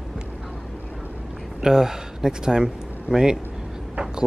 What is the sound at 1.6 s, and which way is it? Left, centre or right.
Speech, centre.